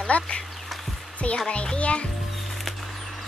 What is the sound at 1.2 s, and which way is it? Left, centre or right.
Speech, left.